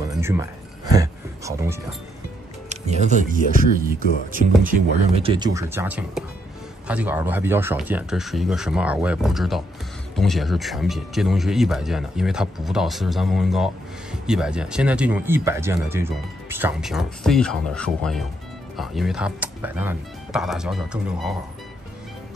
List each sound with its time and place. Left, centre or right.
0.0 s music: centre
2.7 s music: centre
3.1 s speech: left
4.3 s speech: right; by 21.4 s centre